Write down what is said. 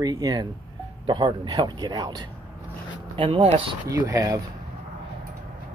In, the harder than hell to get out. Unless you have